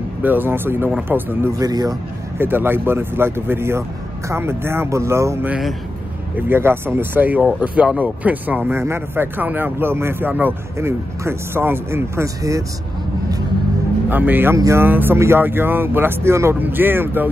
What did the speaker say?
Bells on so you know when I post a new video. Hit that like button if you like the video. Comment down below, man, if y'all got something to say or if y'all know a Prince song, man. Matter of fact, comment down below, man, if y'all know any Prince songs, any Prince hits. I mean, I'm young. Some of y'all young, but I still know them gems, though.